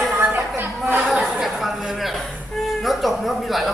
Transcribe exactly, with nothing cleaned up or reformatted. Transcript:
รักกันมากกัดฟันเลยเนี่ย แล้วจบเนาะมีหลาย